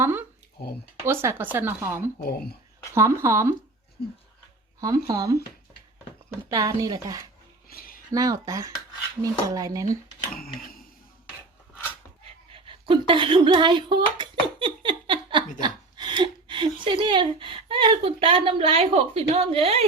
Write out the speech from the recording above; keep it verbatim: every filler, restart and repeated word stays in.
ม หอม Osaako sanoa หอม หอม หอมหอม หอมหอม คุณตานี่แหละค่ะ Näytä minkälainen คุณตาน้ำลายหก Mitä? ใช่เนี่ยเอ้อคุณตาน้ำลายหกพี่น้องเอ้ย